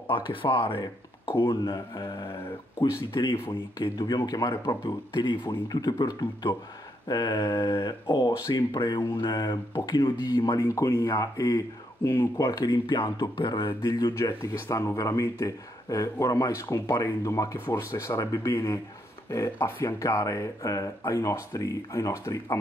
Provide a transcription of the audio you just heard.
A che fare con questi telefoni, che dobbiamo chiamare proprio telefoni in tutto e per tutto, ho sempre un pochino di malinconia e un qualche rimpianto per degli oggetti che stanno veramente oramai scomparendo, ma che forse sarebbe bene affiancare ai nostri.